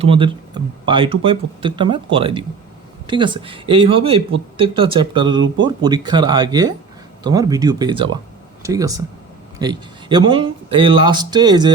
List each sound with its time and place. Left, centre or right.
0.0 s speech: centre